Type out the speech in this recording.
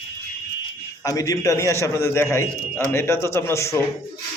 আমি ডিমটা নিয়ে আসি আপনাদের দেখাই, কারণ এটা তো হচ্ছে আপনার শোক।